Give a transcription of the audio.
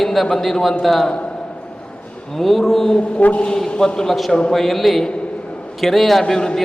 ಇಂದ ಬಂದಿರುವಂಥ 3 ಕೋಟಿ 20 ಲಕ್ಷ ರೂಪಾಯಿಯಲ್ಲಿ ಕೆರೆಯ ಅಭಿವೃದ್ಧಿ.